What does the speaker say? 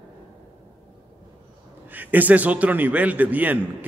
Ese es otro nivel de bien que